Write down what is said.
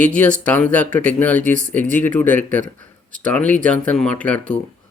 AGS Transact Technologies executive director Stanley Johnson మాట్లాడుతూ.